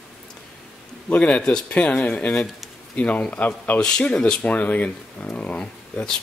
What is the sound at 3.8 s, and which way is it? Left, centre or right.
Speech, left.